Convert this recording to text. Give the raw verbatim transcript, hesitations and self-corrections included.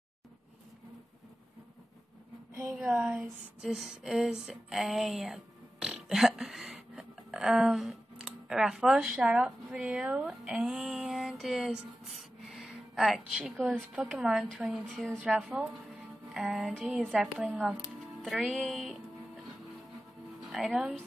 Hey guys, this is a um raffle shout out video, and it's uh, Chico's Pokemon twenty-two's raffle, and he is raffling off three items.